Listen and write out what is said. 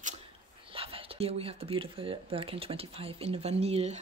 Love it. Here we have the beautiful Birkin 25 in Vanille.